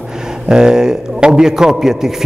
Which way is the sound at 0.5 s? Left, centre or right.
Centre.